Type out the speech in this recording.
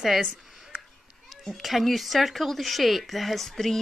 Says, can you circle the shape that has three